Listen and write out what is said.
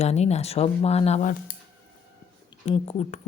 জানি না, সব মান আবার কুট।